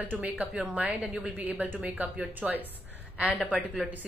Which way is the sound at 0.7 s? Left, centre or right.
Right.